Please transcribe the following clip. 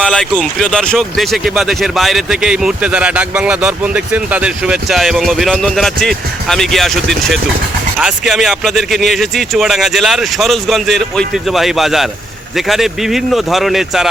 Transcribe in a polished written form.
আলাইকুম প্রিয় দর্শক, দেশে কিংবা দেশের বাইরে থেকে এই মুহূর্তে যারা ডাকবাংলা দর্পণ দেখছেন তাদের শুভেচ্ছা এবং অভিনন্দন জানাচ্ছি। আমি গিয়াসউদ্দিন সেতু। আজকে আমি আপনাদেরকে নিয়ে এসেছি চুয়াডাঙ্গা জেলার সরোজগঞ্জের ঐতিহ্যবাহী বাজার, যেখানে বিভিন্ন ধরনের চারা।